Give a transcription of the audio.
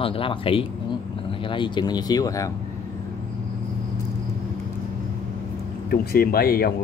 Hơn cái lá mặt khỉ, cái lá di chừng nó nhỏ xíu rồi thấy không? Trung sim bởi vì dòng.